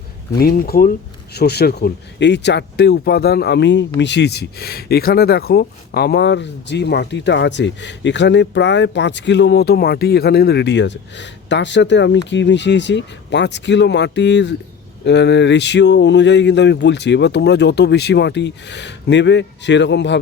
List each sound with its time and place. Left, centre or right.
0.3 s speech: left